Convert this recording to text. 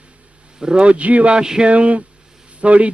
Rodziła się.